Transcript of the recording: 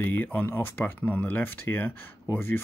The on-off button on the left here, or if you